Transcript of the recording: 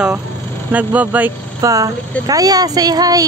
Nagbabike pa. Kaya, say hi.